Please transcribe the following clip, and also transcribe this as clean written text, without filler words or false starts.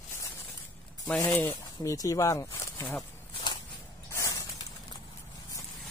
ไม่ให้มีที่ว่างนะครับ